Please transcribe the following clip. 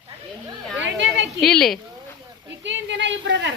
ಇಲ್ಲಿ. ಈಕಿನ ದಿನ ಇಬ್ರು ಅದಾರ.